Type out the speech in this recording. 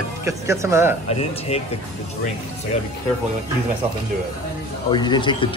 Get some of that. I didn't take the drink, so I got to be careful. I don't ease myself into it. Oh, you didn't take the